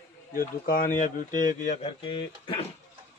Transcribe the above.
जो दुकान या ब्यूटेक या घर के।